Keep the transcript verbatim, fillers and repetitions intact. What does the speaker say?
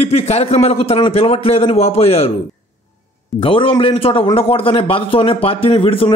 TDP కార్యక్రమాలకు తనను పిలవట్లేదని వాపోయారు. గౌరవం లేని చోట ఉండకూడదనే బాధతోనే పార్టీని వీడుతున్న.